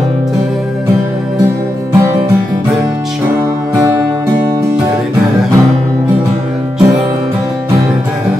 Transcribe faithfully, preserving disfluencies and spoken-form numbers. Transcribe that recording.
አንተ ብቻ የሌለህ አቻ የሌለህ።